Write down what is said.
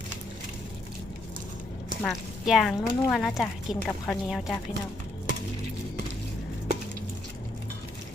หมักอย่างนัวๆ นะจ้ะ กินกับข้าวเหนียวจ้ะพี่น้อง